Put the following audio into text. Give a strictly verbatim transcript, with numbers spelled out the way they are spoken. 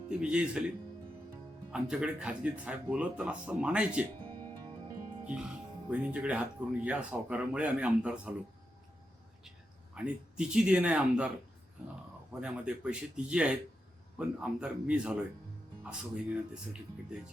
ते विजयी झाले. आमच्याकडे खाजगीत साहेब बोलत तर असं म्हणायचे की वहिनींच्याकडे हात करून या सावकारामुळे आम्ही आमदार झालो आणि तिची देण आहे आमदार अं, होण्यामध्ये, पैसे तिचे आहेत पण आमदार मी झालोय, असं वहिनींना ते सर्टिफिकेट द्यायचे.